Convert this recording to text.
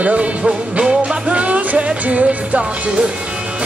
Oh, my blue suede shoes, don't you?